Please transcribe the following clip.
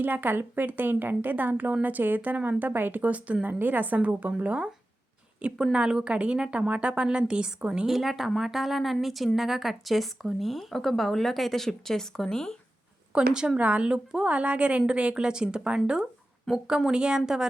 ఇలా కలిపి పెడితే ఏంటంటే దాంట్లో ఉన్న చేదుతనం అంతా బయటకు వస్తుందండి రసం రూపంలో. ఇప్పుడు 4 కడిగిన టమాటా పండ్లను తీసుకొని ఇలా టమాటాలనన్నీ చిన్నగా కట్ చేసుకొని ఒక బౌల్లోకి అయితే షిఫ్ట్ చేసుకొని కొంచెం రాళ్ళుప్పు, అలాగే 2 రేకుల చింతపండు ముక్క మునిగేంత వరకు.